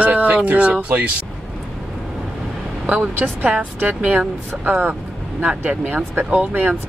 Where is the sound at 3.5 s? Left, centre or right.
Centre.